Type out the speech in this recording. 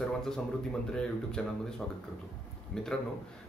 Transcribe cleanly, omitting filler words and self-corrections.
सर्वांचं समृद्धी मंत्र या यूट्यूब चॅनलमध्ये स्वागत करतो. मित्रांनो,